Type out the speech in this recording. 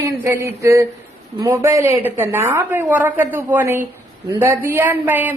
சொல்லிட்டு மொபைலை எடுத்த நான் போய் உறக்கத்துக்கு போனேன். இந்த தியான் பையன்.